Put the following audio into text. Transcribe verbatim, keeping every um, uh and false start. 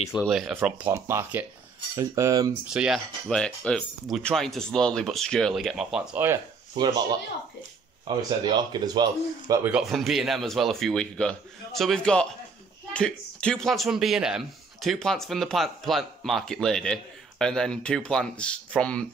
Peace Lily are from Plant Market. Um, so yeah, like, uh, we're trying to slowly but surely get my plants. Oh yeah, forgot about that. Oh, we said the orchid as well, but we got from B and M as well a few weeks ago. So we've got two two plants from B and M, two plants from the plant, plant market lady, and then two plants from